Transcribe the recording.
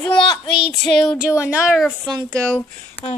If you want me to do another Funko